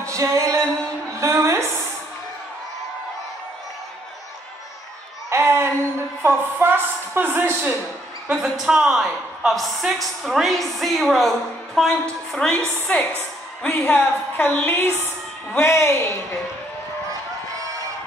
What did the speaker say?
Jalen Lewis. And for first position with a time of 6:30.36, we have Khalees Wade.